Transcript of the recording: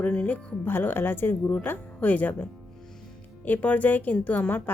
নিলে খুব ভালো এলাচের গুঁড়োটা হয়ে যাবে। এ পর্যায়ে কিন্তু আমার